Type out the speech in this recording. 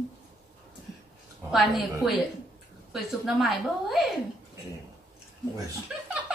วันนี้คุยซุปหน่อไม้เบ้ย Gee whiz.